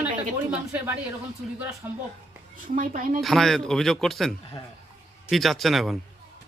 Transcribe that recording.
একটা গরিব মানুষের বাড়ি এরকম চুরি করা সম্ভব? সময় পাই না। থানায় অভিযোগ করছেন? হ্যাঁ। কি চাচ্ছেন এখন?